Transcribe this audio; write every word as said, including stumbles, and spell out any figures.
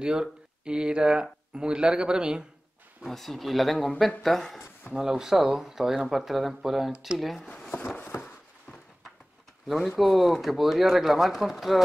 Era muy larga para mí, así que la tengo en venta, no la he usado, todavía no parte la temporada en Chile. Lo único que podría reclamar contra